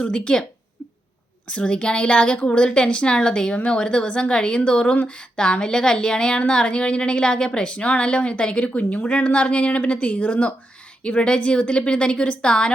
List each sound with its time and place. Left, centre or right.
0.0 s a woman's voice: left
1.5 s a woman's voice: left